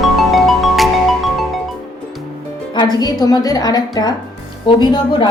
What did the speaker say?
আজকে তোমাদের আর একটা অভিনব।